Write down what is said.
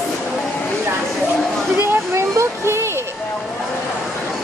Do they have rainbow cake?